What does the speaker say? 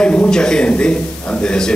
Hay mucha gente, antes de hacer